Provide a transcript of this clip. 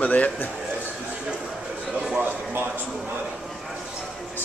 Of that. Otherwise, the monster money.